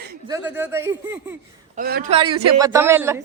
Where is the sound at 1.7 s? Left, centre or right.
Right; by 3.2 s centre.